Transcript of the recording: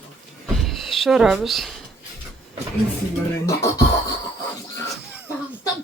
Що робиш? Варення.